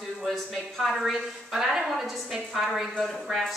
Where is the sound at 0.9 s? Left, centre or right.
Centre.